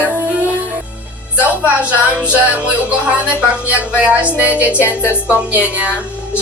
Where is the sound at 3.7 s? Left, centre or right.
Right.